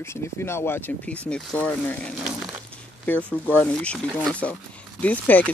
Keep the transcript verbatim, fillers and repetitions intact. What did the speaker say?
If you're not watching P. Smith Gardener and um, Bear Fruit Gardener, you should be doing so. This package.